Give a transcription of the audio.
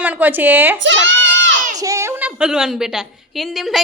મણકો છે? છે એવું ના બોલવાનું બેટા, હિન્દીમાં.